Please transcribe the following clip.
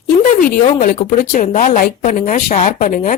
இந்த வீடியோ உங்களுக்கு பிடிச்சிருந்தா லைக் பண்ணுங்க, ஷேர் பண்ணுங்க.